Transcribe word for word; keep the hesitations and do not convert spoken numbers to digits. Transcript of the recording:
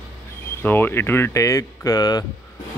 So it will take uh,